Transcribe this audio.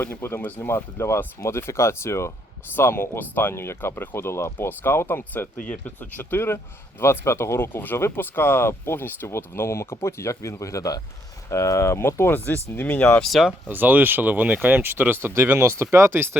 Сьогодні будемо знімати для вас модифікацію саму останню, яка приходила по скаутам. Це TE504 25-го року вже випуска, повністю от в новому капоті, як він виглядає. Мотор здесь не мінявся, залишили вони КМ495.